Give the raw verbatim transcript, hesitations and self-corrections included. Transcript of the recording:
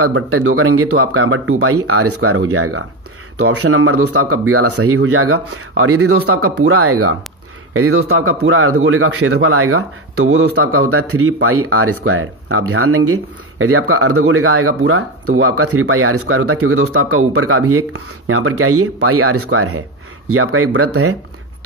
बट्टे दो करेंगे तो आपका यहाँ पर to pi are square हो जाएगा। तो ऑप्शन नंबर दोस्तों आपका बी वाला सही हो जाएगा। और यदि दोस्तों आपका पूरा आएगा, यदि दोस्तों आपका पूरा अर्धगोले का क्षेत्रफल आएगा तो वो दोस्तों आपका होता है three pi are square. आप ध्यान देंगे, यदि आपका अर्धगोले का आएगा पूरा तो वो आपका three pi are square होता है, क्योंकि दोस्तों आपका ऊपर का भी एक यहाँ पर क्या है, ये पाई are square है, ये आपका एक वृत्त है।